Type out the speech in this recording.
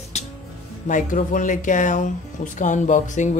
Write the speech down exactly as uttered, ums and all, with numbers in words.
Microphone लेके आया हूँ, उसका अनबॉक्सिंग।